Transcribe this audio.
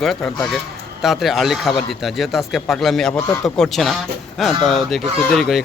করে, তখন তাকে তাড়াতাড়ি আর্লি খাবার দিতে হয়। যেহেতু আজকে পাগলামি আপাতত করছে না, হ্যাঁ, তো ওদেরকে একটু দেরি করে।